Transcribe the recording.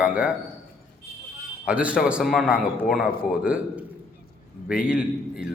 அதிர்ஷ்டவசமாக நாங்கள் போன போது வெயில் இல்லை.